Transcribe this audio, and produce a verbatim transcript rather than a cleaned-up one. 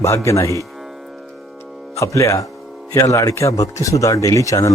भाग्य नाही. आपल्या या लाडक्या भक्तिसुधा डेली चॅनल.